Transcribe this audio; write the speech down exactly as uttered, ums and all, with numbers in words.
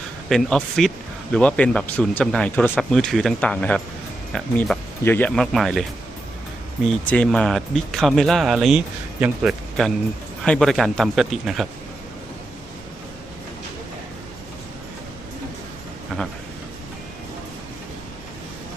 เป็นออฟฟิศหรือว่าเป็นแบบศูนย์จำหน่ายโทรศัพท์มือถือต่างๆนะครับนะมีแบบเยอะแยะมากมายเลย มี เจมาร์ท Big Camera อะไรนี้ยังเปิดกันให้บริการตามปกตินะครับ อ่าฮะ